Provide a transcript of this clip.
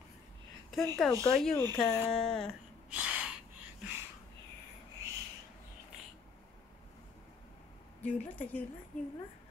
เครื่องเก่าก็อยู่ค่ะ ยืนแล้วจะยืนละยืนละ